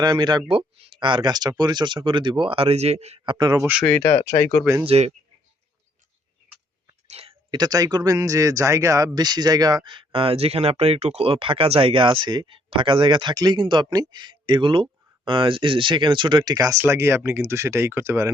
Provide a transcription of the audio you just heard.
আমি রাখবো আর গাছটার পরিচর্যা করে দিব। আর এই যে আপনারা অবশ্যই এটা ট্রাই করবেন যে জায়গা বেশি জায়গা, যেখানে আপনার একটু ফাঁকা জায়গা আছে, ফাঁকা জায়গা থাকলেই কিন্তু আপনি এগুলো সেখানে ছোট একটি গাছ লাগিয়ে আপনি কিন্তু সেটাই করতে পারেন।